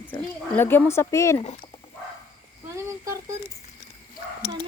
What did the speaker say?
Lagyan mo sa pin. Paano yung karton? Sana.